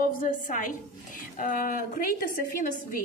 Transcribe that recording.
Of the thigh, greater saphenous vein.